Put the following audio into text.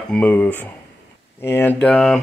Move. And